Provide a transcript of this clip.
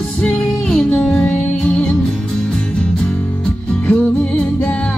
Seen the rain coming down.